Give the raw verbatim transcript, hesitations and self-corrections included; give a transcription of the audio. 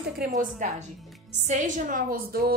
Muita cremosidade, seja no arroz doce,